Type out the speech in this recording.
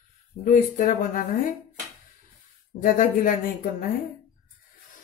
Dough इस तरह बनाना है, ज़्यादा गीला नहीं करना है।